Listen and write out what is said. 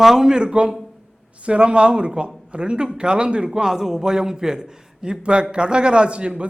இருக்கும், சிரமாகவும் இருக்கும், ரெண்டும் கலந்து இருக்கும். அது உபயம் பேர். இப்போ கடகராசி என்பது.